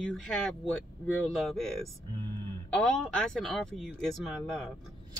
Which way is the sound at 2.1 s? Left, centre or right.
Centre.